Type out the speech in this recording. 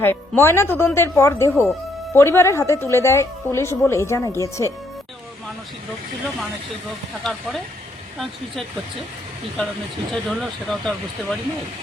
ময়না তদন্তের পর দেহ পরিবারের হাতে তুলে দেয় পুলিশ বলে জানা গিয়েছে। ওর মানসিক রোগ ছিল, মানসিক রোগ থাকার পরে সুইসাইড করছে। কী কারণে সুইসাইড হলো সেটাও তো আর বুঝতে পারি না।